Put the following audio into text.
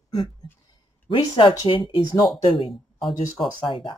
Researching is not doing. I just got to say that.